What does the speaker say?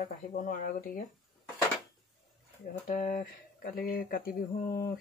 আহিব নোৱাৰা, গতিকে ইহঁতে কালি কাতি বিহু।